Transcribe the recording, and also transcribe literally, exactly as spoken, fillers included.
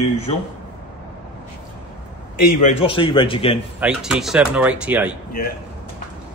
Usual. E-reg, what's E-reg again? eighty-seven or eighty-eight. Yeah.